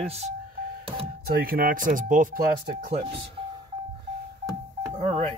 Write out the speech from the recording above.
That's how you can access both plastic clips. All right.